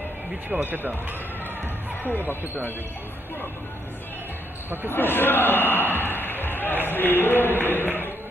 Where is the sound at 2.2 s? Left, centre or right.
Right.